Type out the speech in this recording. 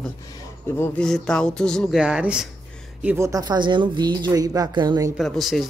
Eu vou visitar outros lugares e vou estar fazendo vídeo aí bacana aí para vocês.